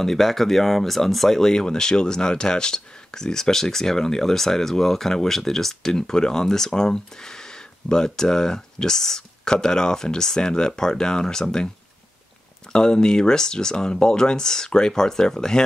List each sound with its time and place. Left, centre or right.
0.0 s speech: centre
12.7 s speech: centre